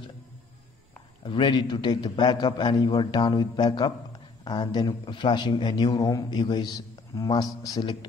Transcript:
Ready to take the backup and you are done with backup and then flashing a new ROM, you guys must select.